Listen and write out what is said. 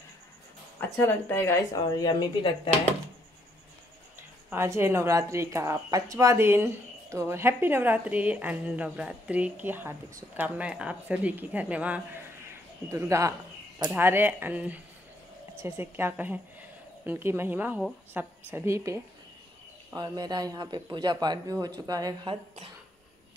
अच्छा लगता है गाइस और यम्मी भी लगता है। आज है नवरात्रि का 5वां दिन, तो हैप्पी नवरात्रि एंड नवरात्रि की हार्दिक शुभकामनाएं आप सभी की घर में माँ दुर्गा पधारे एंड अच्छे से क्या कहें उनकी महिमा हो सब सभी पे। और मेरा यहाँ पे पूजा पाठ भी हो चुका है हद।